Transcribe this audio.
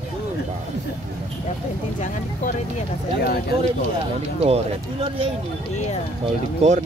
Yang penting jangan dikore dia, kata. Jangan dikore dia. Jangan dikore. Ada pilor dia ini. Iya. Kalau dikore.